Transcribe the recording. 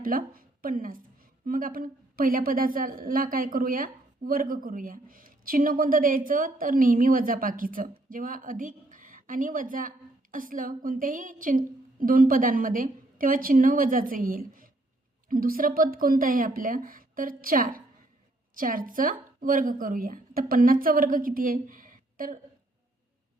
आपला 50. मग आपण पहिल्या पदाचा काय करूया? वर्ग करूया. चिन्ह कोणतं द्यायचं? तर नेहमी वजाबाकीचं. जेव्हा अधिक आणि वजा असलं कोणत्याही दोन पदांमध्ये, तेव्हा चिन्ह वजाचं येईल. दुसरं पद कोणतं आहे आपल्या? तर 4. 4चा वर्ग करूया. आता 50चा वर्ग किती आहे? तर